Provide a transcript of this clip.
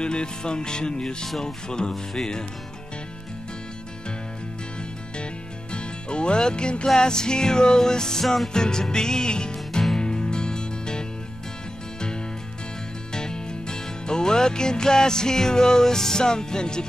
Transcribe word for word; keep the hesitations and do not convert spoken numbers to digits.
Really function, you're so full of fear. A working class hero is something to be. A working class hero is something to